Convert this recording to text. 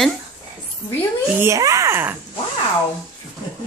Really? Yeah. Wow.